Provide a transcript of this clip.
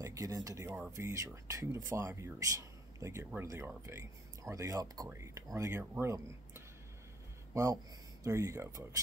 They get into the RVs, or 2 to 5 years, they get rid of the RV, or they upgrade, or they get rid of them. Well, there you go, folks.